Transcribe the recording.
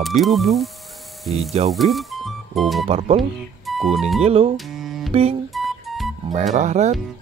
Biru blue, hijau green, ungu purple, kuning yellow, pink, merah red,